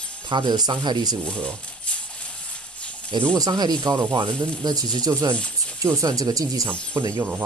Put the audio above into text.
它的伤害力是如何哦。如果伤害力高的话，那其实就算这个竞技场不能用的话。